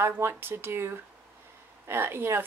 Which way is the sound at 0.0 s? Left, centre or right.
Right.